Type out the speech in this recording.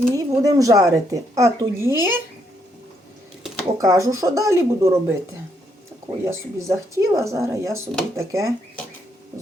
І будемо жарити. А тоді покажу, що далі буду робити. Таку я собі захотіла, зараз я собі таке.